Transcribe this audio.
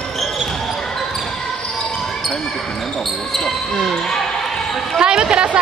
タイム取ってメンバーも様子か。うん。タイムください。